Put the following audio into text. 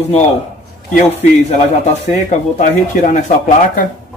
Nol que eu fiz, ela já está seca, vou estar retirando essa placa.